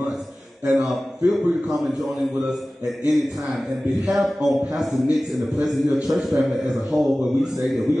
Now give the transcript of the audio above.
Months. And feel free to come and join in with us at any time. And behalf on Pastor Nix and the Pleasant Hill Church family as a whole, where we say that we